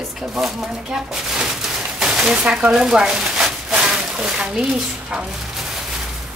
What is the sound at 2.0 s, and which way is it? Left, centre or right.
Speech, centre.